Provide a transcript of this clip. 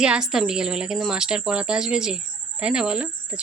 আসতাম বিকেলবেলা, কিন্তু মাস্টার পড়াতে আসবে যে, তাই না বলো তো?